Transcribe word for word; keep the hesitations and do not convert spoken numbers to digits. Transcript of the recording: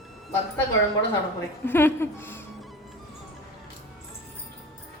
வத்த குழம்போட சாப்பிட போகிறேன்.